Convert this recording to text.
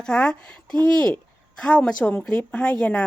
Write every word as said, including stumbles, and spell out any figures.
คะ ที่เข้ามาชมคลิปให้ยายนา